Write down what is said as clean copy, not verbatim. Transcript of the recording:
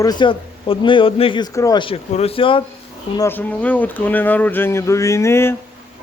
Поросят одних із кращих поросят у нашому виводку, вони народжені до війни.